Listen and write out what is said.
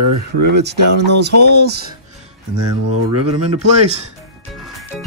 Rivets down in those holes, and then we'll rivet them into place.